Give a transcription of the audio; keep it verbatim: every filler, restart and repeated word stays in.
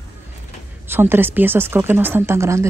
Son tres piezas, creo que no están tan grandes.